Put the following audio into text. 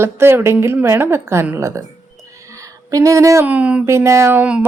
എവിടെയെങ്കിലും വേണം വെക്കാനുള്ളത്. പിന്നെ ഇതിന് പിന്നെ.